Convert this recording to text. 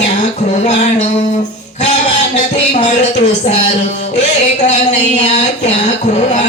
ક્યાં ખોવાણો, ખાવા નથી મળતું સારું, એ કનૈયા ક્યાં ખોવાણો.